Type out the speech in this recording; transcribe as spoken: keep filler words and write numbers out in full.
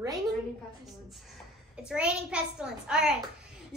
Raining? Raining pestilence. It's raining pestilence. All right.